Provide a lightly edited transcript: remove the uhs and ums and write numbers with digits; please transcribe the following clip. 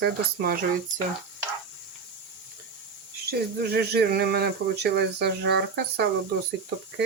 Все досмажується. Щось дуже жирне в мене вийшла зажарка, сало досить топке.